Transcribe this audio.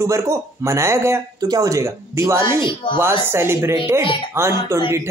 को मनाया गया। तो क्या हो जाएगा? Diwali was celebrated on 23।